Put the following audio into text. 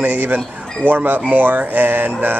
To even warm up more and